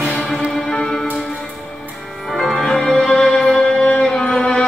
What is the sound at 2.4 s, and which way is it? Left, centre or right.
Music, centre.